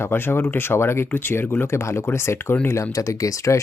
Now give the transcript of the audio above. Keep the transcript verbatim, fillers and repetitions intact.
সকাল সকাল উঠে সবার আগে একটু চেয়ারগুলোকে ভালো করে সেট করে নিলাম, যাতে গেস্টরা।